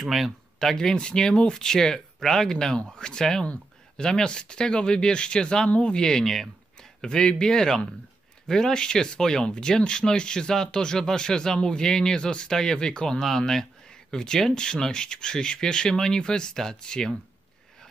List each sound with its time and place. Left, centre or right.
0.0 s speech: centre
0.6 s speech: centre
7.1 s speech: left